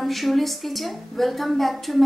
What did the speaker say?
Shiuli's Kitchen. Welcome back to my